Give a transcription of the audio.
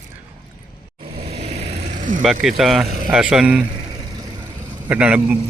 બાકી તો આસન અટાણે.